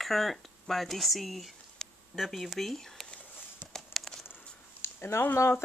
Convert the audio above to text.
Current by DCWV. And I don't know, I